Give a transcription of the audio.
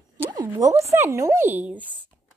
What was that noise?